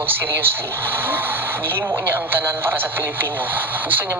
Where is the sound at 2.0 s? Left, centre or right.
Right.